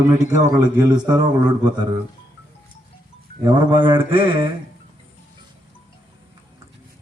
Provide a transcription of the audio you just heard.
ఆటోమేటిక్గా ఒకళ్ళు గెలుస్తారు, ఒకళ్ళు ఓడిపోతారు. ఎవరు బాగా ఆడితే.